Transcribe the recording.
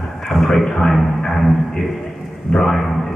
Have a great time, and if Brian